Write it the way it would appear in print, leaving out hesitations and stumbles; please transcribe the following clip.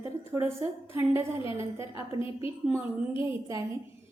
तर थोडंसं थंड झाल्यानंतर आपण हे पीठ मळून घ्यायचं आहे.